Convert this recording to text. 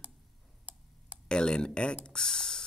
ln x.